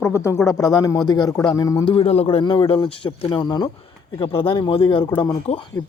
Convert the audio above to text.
ప్రభుత్వం కూడా ప్రధాని మోదీ గారు కూడా నేను ముందు వీడియోలో కూడా ఎన్నో వీడియోల నుంచి చెప్తూనే ఉన్నాను. ఇక ప్రధాని మోదీ గారు కూడా మనకు ఈ